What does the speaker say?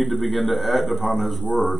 To begin to act upon His word.